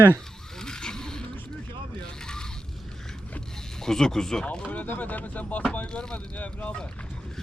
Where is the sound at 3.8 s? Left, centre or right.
Centre.